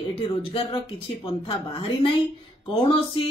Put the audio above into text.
ଏଠି ରୋଜଗାରର କିଛି ପନ୍ଥା ବାହାରି ନାହିଁ କୌଣସି।